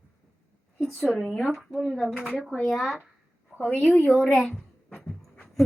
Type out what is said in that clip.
Hiç sorun yok. Bunu da böyle koyuyor.